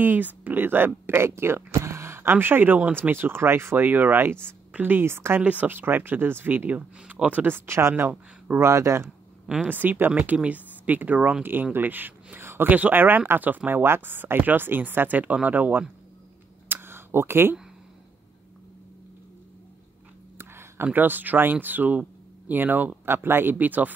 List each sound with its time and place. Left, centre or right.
0.0 s speech: right
3.7 s speech: right
5.0 s speech: right
5.4 s speech: right
5.7 s speech: right
7.6 s speech: right
9.7 s speech: right
12.4 s a sound: right
12.6 s speech: right
13.7 s speech: right
16.6 s a sound: right
20.3 s a sound: right
20.9 s speech: right